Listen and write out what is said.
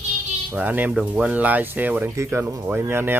Và anh em đừng quên like, share và đăng ký kênh ủng hộ em nha anh em.